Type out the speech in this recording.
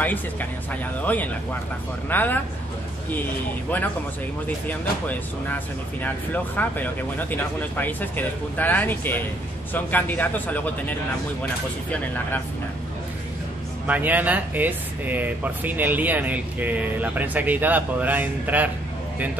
Países que han ensayado hoy en la cuarta jornada y bueno, como seguimos diciendo, pues una semifinal floja, pero que bueno, tiene algunos países que despuntarán y que son candidatos a luego tener una muy buena posición en la gran final. Mañana es por fin el día en el que la prensa acreditada podrá entrar dentro.